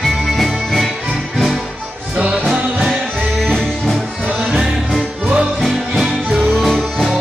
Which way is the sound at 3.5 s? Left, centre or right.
Centre.